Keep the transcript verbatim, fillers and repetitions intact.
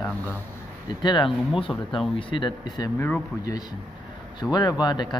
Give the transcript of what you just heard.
Angle. The third angle, most of the time we say that it's a mirror projection. So wherever the